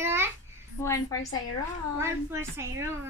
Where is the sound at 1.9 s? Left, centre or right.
Centre.